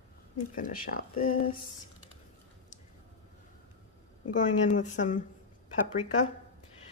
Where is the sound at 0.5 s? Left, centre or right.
Left.